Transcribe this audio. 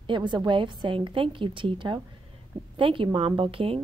It was a way of saying, thank you, Tito. Thank you, Mambo King.